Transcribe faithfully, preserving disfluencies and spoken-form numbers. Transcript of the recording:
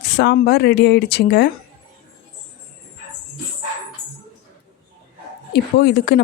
Sambar ready ஆயிடுச்சுங்க. இப்போது இதுக்கு.